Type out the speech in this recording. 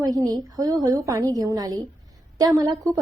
वहिनी हळूहळू पाणी घेऊन आली. त्या मला खूप.